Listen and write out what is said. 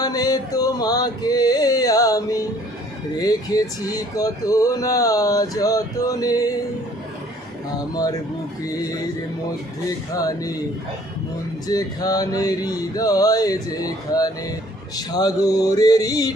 তোমাকে আমি রেখেছি কত না যতনে, আমার বুকের মধ্যেখানে মন যেখানে হৃদয় যেখানে, সাগরেরই।